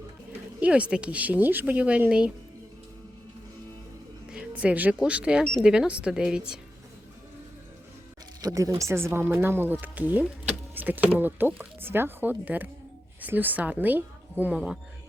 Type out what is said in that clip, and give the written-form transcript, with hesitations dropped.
І ось такий ще ніж будівельний. Цей вже коштує 99. Подивимося з вами на молотки. Ось такий молоток цвяходер. Слюсарний, гумова.